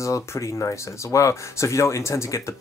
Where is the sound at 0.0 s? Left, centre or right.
Left.